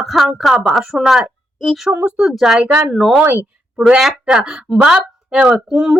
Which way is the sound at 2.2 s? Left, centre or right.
Centre.